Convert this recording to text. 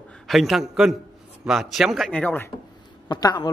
Hình thang cân và chém cạnh ngay góc này, nó tạo.